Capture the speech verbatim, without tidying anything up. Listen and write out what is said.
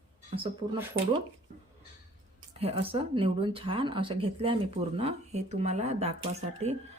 असं पूर्ण फोडून हे असं निवडून छान असं घेतलं मी पूर्ण, हे तुम्हाला दाखवासाठी.